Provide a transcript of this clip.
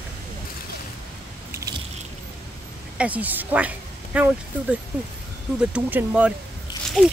As he scrounged through the dirt and mud.